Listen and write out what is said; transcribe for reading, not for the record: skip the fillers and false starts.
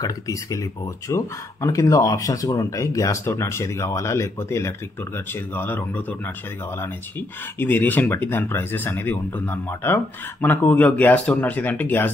అక్కడికి తీసుకెళ్ళిపోవచ్చు. మనకి ఇందులో ఆప్షన్స్ కూడా ఉంటాయి. గ్యాస్ తోటి నడిచేది కావాలా, లేకపోతే ఎలక్ట్రిక్ తోటి నడిచేది కావాలా, రెండో తోటి నడిచేది కావాలా అనేసి ఈ వేరియేషన్ బట్టి దాని ప్రైసెస్ అనేది ఉంటుందన్నమాట. మనకు గ్యాస్ తోటి నడిచేది అంటే గ్యాస్.